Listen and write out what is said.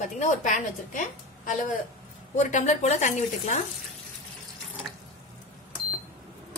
பார்த்தீங்கன்னா ஒரு பேன் வச்சிருக்கேன். அதில் ஒரு டம்ளர் போல் தண்ணி விட்டுக்கலாம்.